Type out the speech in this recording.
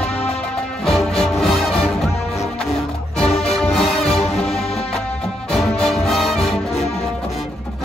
(no speech)